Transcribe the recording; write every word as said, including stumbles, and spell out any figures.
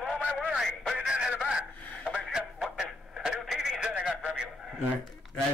All my wiring. Put it in the back. A new T V set I got from you. All right.